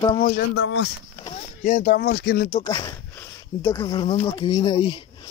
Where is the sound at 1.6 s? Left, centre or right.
Left.